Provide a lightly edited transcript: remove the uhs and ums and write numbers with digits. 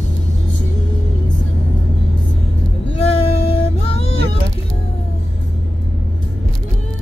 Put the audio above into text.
Lamb of God.